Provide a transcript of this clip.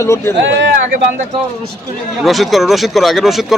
আগে বান্দা তো রসিদ করো, রসিদ করো, আগে রসিদ করো।